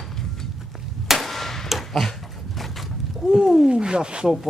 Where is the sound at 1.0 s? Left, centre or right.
Centre.